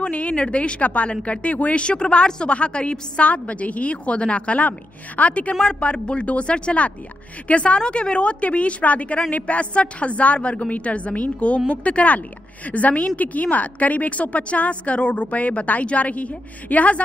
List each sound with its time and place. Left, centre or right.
0.0 s a woman's voice: left